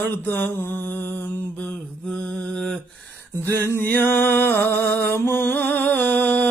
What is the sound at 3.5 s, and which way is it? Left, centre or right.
Music, left.